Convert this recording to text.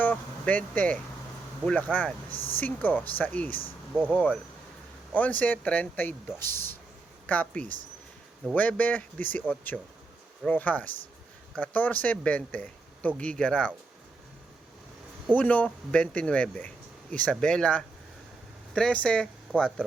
20, Bulacan, 5, 6, Bohol, 11, 32, Capiz, 9, 18, Roxas, 14, 20, Tuguegarao, 1, 29, Isabela, 13, 4.